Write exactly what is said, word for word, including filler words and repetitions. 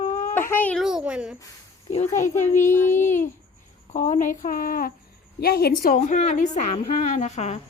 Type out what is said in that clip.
ไปให้ลูกมัน พี่อุทัยเทวี ขอหน่อยค่ะ ย่าเห็นสองห้าหรือสามห้านะคะ